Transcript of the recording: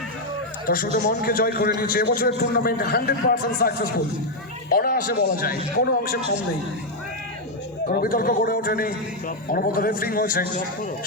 দর্শকদের মনকে জয় করে নিয়েছে। এবছরের টুর্নামেন্ট 100% সাকসেসফুল, অনায়াসে বলা যায়, কোনো অংশে কম নেই, কোনো বিতর্ক গড়ে ওঠেনি, অনবদ্য রেফারিং হয়েছে।